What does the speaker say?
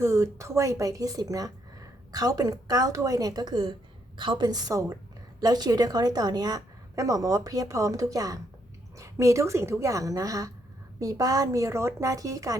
คือถ้วยใบที่10นะ เขาเป็น9ถ้วยเนี่ยก็คือเขาเป็นโสด แล้วชีวิตของเขาในตอนนี้แม่หมอบอกว่าเพียบพร้อมทุกอย่าง มีทุกสิ่งทุกอย่างนะคะ มีบ้านมีรถหน้าที่การ